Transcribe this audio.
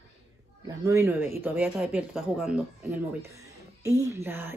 Las 9:09 y todavía está despierto, está jugando en el móvil. Y la